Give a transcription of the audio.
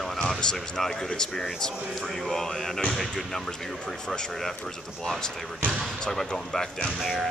Carolina obviously was not a good experience for you all, and I know you had good numbers, but you were pretty frustrated afterwards at the blocks that they were getting. Talk about going back down there.